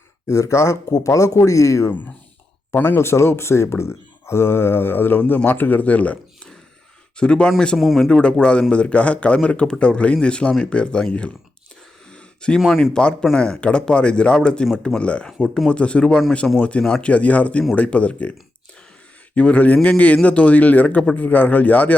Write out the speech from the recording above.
இதற்காக பல கோடி பணங்கள் செலவு செய்யப்படுது. அதில் வந்து மாற்றுக்கிறதே இல்லை. சிறுபான்மை சமூகம் வென்றுவிடக்கூடாது என்பதற்காக களமிறக்கப்பட்டவர்களை இந்த இஸ்லாமிய பெயர் தாங்கிகள். சீமானின் பார்ப்பன கடப்பாறை திராவிடத்தை மட்டுமல்ல, ஒட்டுமொத்த சிறுபான்மை சமூகத்தின் ஆட்சி அதிகாரத்தையும் உடைப்பதற்கு. இவர்கள் எங்கெங்கே எந்த தொகுதியில் இறக்கப்பட்டிருக்கிறார்கள், யார்.